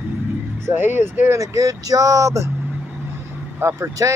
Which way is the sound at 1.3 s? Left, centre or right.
Right.